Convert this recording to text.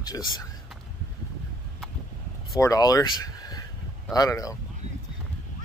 Just $4. I don't know.